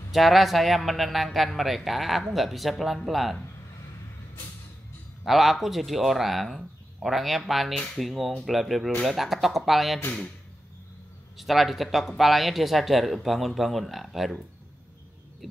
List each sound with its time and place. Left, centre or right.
0.1 s a man's voice: centre
5.2 s a man's voice: centre
11.3 s a man's voice: centre